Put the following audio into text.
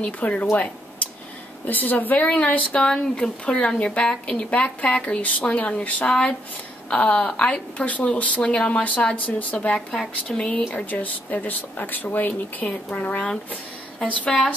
You put it away. This is a very nice gun. You can put it on your back, in your backpack, or you sling it on your side. I personally will sling it on my side since the backpacks to me are just extra weight and you can't run around as fast.